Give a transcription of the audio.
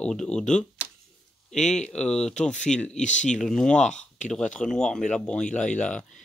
aux deux. Et ton fil ici, le noir, qui devrait être noir, mais là, bon, il a.